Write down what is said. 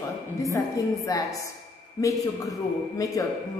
These are things that make you grow, make your